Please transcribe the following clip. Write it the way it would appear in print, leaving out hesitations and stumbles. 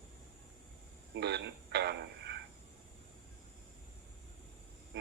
မိူၼ်ဢၼ်